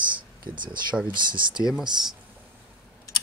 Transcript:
Quer dizer, a chave de sistemas.